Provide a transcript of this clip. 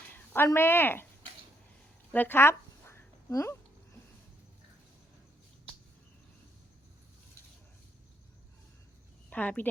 อ้อนแม่ เลยครับ หืม พาพี่แด